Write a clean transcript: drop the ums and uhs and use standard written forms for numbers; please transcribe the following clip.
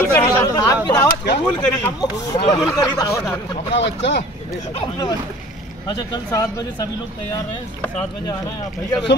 आपकी दावत कबूल करी, कबूल करी दावत। अपना बच्चा। अच्छा, कल 7 बजे सभी लोग तैयार रहे, 7 बजे आना है आप।